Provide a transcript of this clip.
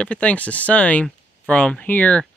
Everything's the same from here.